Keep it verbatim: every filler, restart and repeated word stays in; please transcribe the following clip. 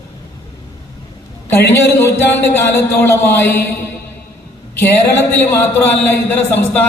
കഴിഞ്ഞൊരു നൂറ്റാണ്ട് കാലത്തോളമായി കേരളത്തിൽ മാത്രമല്ല, ഇതര സംസ്ഥാന.